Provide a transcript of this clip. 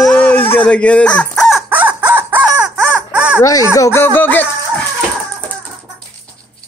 He's gonna get it. Right, go, go, go, get.